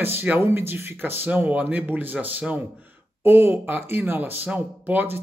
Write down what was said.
É se a umidificação ou a nebulização ou a inalação pode